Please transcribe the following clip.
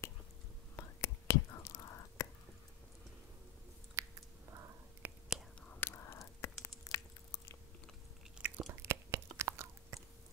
Mug.